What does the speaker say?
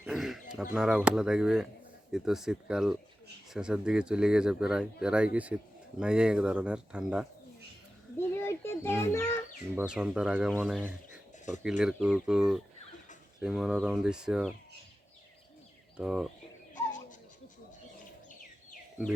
আপনারা ভালো থাকবে। এই তো শীতকাল শেষের দিকে চলে গেছে প্রায়, প্রায় কি শীত নাই, এক ধরনের ঠান্ডা। বসন্তের আগমনে কোকিলের কুহু কুহু, সেই মনোরম দৃশ্য। তো।